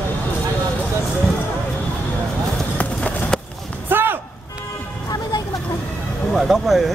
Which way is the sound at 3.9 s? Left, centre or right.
Right.